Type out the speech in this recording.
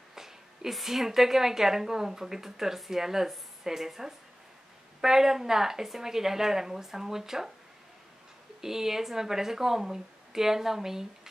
Y siento que me quedaron como un poquito torcidas las cerezas. Pero nada, este maquillaje la verdad me gusta mucho. Y eso me parece como muy tierno, muy.